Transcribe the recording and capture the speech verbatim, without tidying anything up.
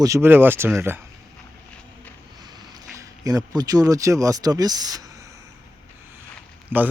Kachuberia bus stand এটা। এখানে প্রচুর হচ্ছে বাস স্টপেজ। বাস।